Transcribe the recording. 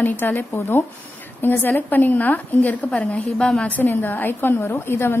பண்ணிட்டாலே போதும். நீங்கள் செலக்ட் பண்ணீங்கன்னா இங்கே இருக்க பாருங்க ஹிபா மேக்ஸ்னு இந்த ஐகான் வரும். இதை வந்து